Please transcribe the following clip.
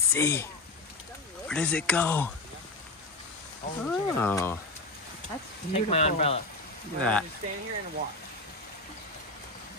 See, where does it go? Oh. That's beautiful. Take my umbrella. Look at that. Just stand here and watch.